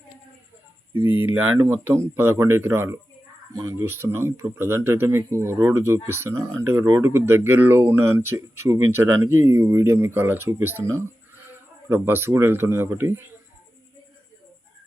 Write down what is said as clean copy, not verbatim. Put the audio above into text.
ఇది ల్యాండ్ మొత్తం 11 ఎకరాలు మనం చూస్తున్నాం. ఇప్పుడు ప్రజెంట్ అయితే మీకు రోడ్డు చూపిస్తున్నా. అంటే రోడ్డుకు దగ్గరలో ఉన్నదని చూపించడానికి ఈ వీడియో మీకు అలా చూపిస్తున్నా. ఇక్కడ బస్సు కూడా వెళ్తున్నది ఒకటి.